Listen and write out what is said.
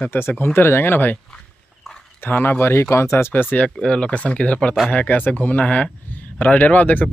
तो ऐसे घूमते रह जाएंगे ना भाई। थाना बरही कौन सा स्पेसिफिक लोकेशन किधर पड़ता है, कैसे घूमना है। राजडेरवा आप देख सकते।